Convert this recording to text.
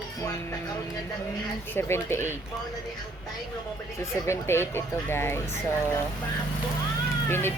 78. So, 78 ito, guys. So,